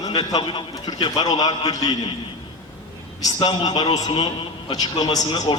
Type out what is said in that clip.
Ve tabii Türkiye Barolar Birliği'nin İstanbul Barosu'nu açıklamasını.